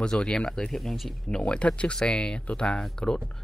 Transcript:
Vừa rồi thì em đã giới thiệu cho anh chị nội ngoại thất chiếc xe Toyota Cross.